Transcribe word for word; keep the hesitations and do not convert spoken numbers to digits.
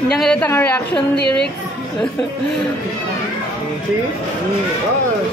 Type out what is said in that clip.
Yang kita nga reaction lyrics. See? Mm. Oh.